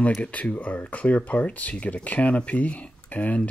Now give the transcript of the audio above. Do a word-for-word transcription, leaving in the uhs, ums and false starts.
We get to our clear parts. You get a canopy and